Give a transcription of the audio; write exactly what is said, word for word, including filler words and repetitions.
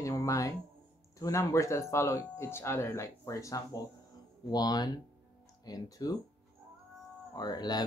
In your mind, two numbers that follow each other, like for example, one and two, or eleven.